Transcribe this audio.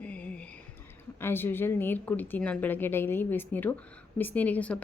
As usual ನೀರು ಕುಡಿತೀನಿ ನಾನು ಬೆಳಗ್ಗೆ ಡೈಲಿ ಬಿಸಿನೀರು. ಬಿಸಿನೀರಿಗೆ ಸ್ವಲ್ಪ.